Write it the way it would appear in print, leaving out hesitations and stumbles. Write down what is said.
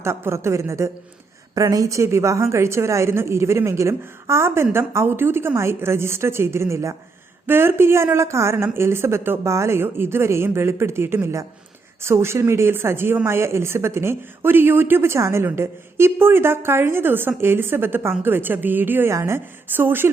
പുറത്തുവരുന്നത്. പ്രണയിച്ച് വിവാഹം കഴിച്ചവരായിരുന്നു ഇരുവരുമെങ്കിലും ആ ബന്ധം ഔദ്യോഗികമായി രജിസ്റ്റർ ചെയ്തിരുന്നില്ല. വേർപിരിയാനുള്ള കാരണം എലിസബത്തോ ബാലയോ ഇതുവരെയും വെളിപ്പെടുത്തിയിട്ടുമില്ല. സോഷ്യൽ മീഡിയയിൽ സജീവമായ എലിസബത്തിന് ഒരു യൂട്യൂബ് ചാനലുണ്ട്. ഇപ്പോഴിതാ കഴിഞ്ഞ ദിവസം എലിസബത്ത് പങ്കുവച്ച വീഡിയോയാണ് സോഷ്യൽ